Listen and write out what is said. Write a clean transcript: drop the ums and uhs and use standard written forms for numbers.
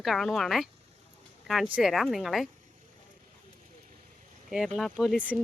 കാണുവാണേ, കാണിച്ചു തരാം നിങ്ങളെ. കേരള പോലീസിന്റെ.